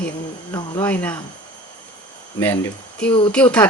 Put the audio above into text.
เห็นน้องลอยน้ำ แม่นอยู่ ทิวทัศน์